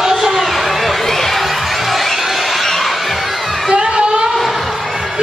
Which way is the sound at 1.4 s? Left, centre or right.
Centre.